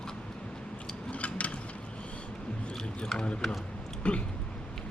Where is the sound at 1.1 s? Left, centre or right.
Left.